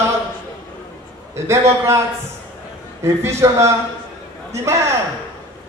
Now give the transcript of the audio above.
A Democrat, a visioner, the man.